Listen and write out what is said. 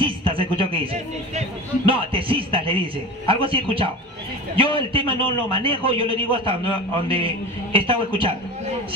Tesistas, ¿escuchó que dice? No, tesistas le dice. Algo así he escuchado. Yo el tema no lo manejo, yo le digo hasta donde he estado escuchando.